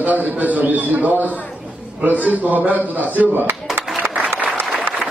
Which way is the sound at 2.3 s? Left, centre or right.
Right.